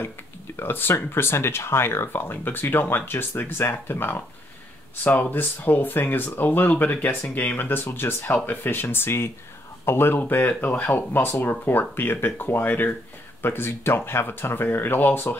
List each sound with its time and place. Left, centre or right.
0.6 s speech: left